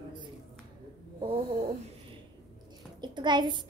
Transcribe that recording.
ओहो, एक तो गाइस।